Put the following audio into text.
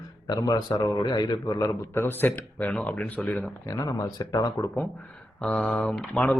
Dharmaraj sir அவருடைய ஐரோப்பிய வரலாறு புத்தகம் செட் வேணும் அப்படின்னு சொல்லிடுங்க. ஏன்னா நம்ம செட்டாக தான் கொடுப்போம். மாணவர்கள்.